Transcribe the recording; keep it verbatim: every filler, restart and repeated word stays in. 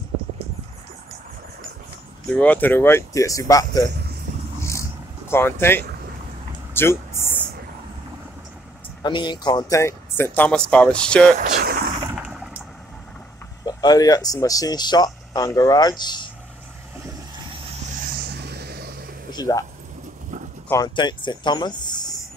The road to the right takes you back to Content, Jutes, I mean Content, Saint Thomas Parish Church, the Elliott's Machine Shop and Garage, which is at Content Saint Thomas.